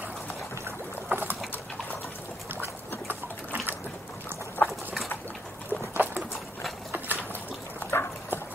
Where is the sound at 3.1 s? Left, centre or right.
Right.